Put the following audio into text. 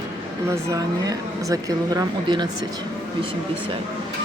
Лазанья за кілограм 11,80.